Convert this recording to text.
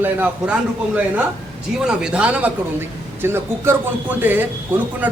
అయినా ఖురాన్ రూపంలో అయినా జీవన విధానం అక్కడ ఉంది. చిన్న కుక్కర్ కొనుక్కుంటే కొనుక్కున్న.